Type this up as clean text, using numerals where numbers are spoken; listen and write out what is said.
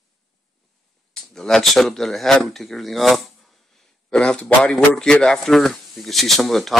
The latch setup that I had, we take everything off. Gonna have to body work it after. You can see some of the top.